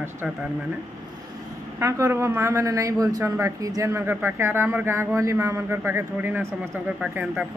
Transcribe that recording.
5ଟା ତାର୍ ମାନେ। କାଁ କରବ, ମା ମାନେ ନାଇଁ ବୋଲଛନ୍, ବାକି ଯେନ୍ ମାନଙ୍କର ପାଖେ, ଆର୍ ଆମର୍ ଗାଁ ଗହଲି ମା ମାନଙ୍କର ପାଖେ ଥୋଡ଼ି ନା ସମସ୍ତଙ୍କର ପାଖେ ଏନ୍ତା।